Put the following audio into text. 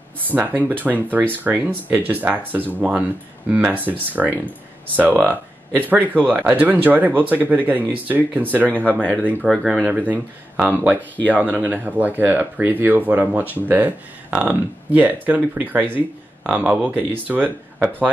Snapping between three screens, it just acts as one massive screen. So it's pretty cool. I do enjoy it. It will take a bit of getting used to, considering I have my editing program and everything, like here, and then I'm going to have like a preview of what I'm watching there. Yeah, it's going to be pretty crazy. I will get used to it. I play.